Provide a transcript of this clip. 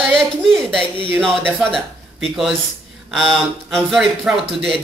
Like me, like, you know, the father, because I'm very proud to